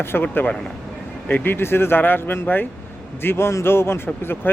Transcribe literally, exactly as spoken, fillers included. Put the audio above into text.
ব্যবসা করতে পারে না। এই ডিটিসিতে যারা আসবেন ভাই, জীবন যৌবন সব কিছু ক্ষয়।